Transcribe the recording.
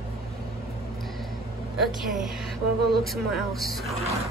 Okay, we'll go look somewhere else.